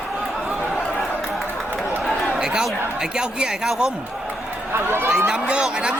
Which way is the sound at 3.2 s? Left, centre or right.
Centre.